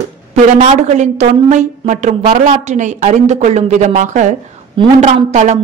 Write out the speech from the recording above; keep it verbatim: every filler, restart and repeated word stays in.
பிற நாடுகளின் தொன்மை மற்றும் வரலாற்றினை அறிந்து கொள்ளும் விதமாக மூன்றாம் தளம்.